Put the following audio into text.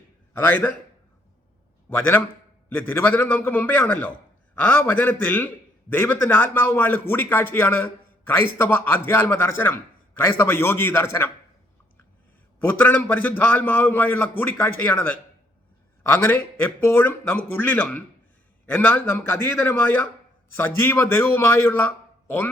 അതായത് വചനം, തിരുവചനം നമുക്ക് മുമ്പേ ആണല്ലോ. ആ വചനത്തിൽ ദൈവത്തിന്റെ ആത്മാവുമായുള്ള കൂടിക്കാഴ്ചയാണ് ക്രൈസ്തവ അധ്യാത്മ ദർശനം, ക്രൈസ്തവ യോഗി ദർശനം. പുത്രനും പരിശുദ്ധാത്മാവുമായുള്ള കൂടിക്കാഴ്ചയാണത്. അങ്ങനെ എപ്പോഴും നമുക്കുള്ളിലും എന്നാൽ നമുക്ക് അതീതനമായ സജീവ ദൈവവുമായുള്ള.